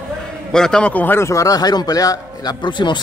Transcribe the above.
Bueno, estamos con Jairon Socarrás. Jairon pelea la próxima.